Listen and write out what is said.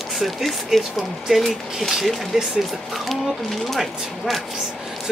So this is from Deli Kitchen, and this is the Carblite wraps. So